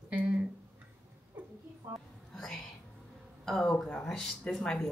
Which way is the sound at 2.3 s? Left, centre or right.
Centre.